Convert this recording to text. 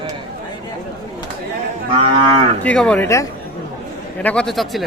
কি খবর এটা? এটা কত চাচ্ছিলেন?